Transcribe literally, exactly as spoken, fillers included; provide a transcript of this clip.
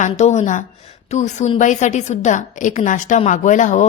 शांत हो ना. तू सूनबाईसाठी सुद्धा एक नाश्ता मागवायला हवा.